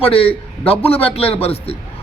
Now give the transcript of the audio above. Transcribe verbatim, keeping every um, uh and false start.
పడి డబ్బులు పెట్టలేని పరిస్థితి.